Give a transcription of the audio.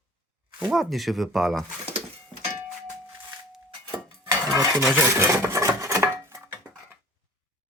Ładnie się wypala. Nie ma co narzekać.